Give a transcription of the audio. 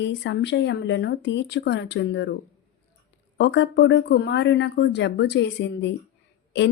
సంశయములను తీర్చుకొనుచుందురు. ఒకప్పుడు కుమారునకు జబ్బు చేసింది.